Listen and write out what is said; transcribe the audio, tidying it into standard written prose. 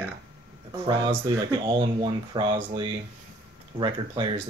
Crosley, like the all-in-one Crosley record players.